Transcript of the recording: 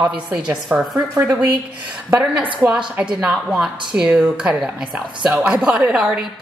Obviously just for a fruit for the week. Butternut squash, I did not want to cut it up myself. So I bought it already.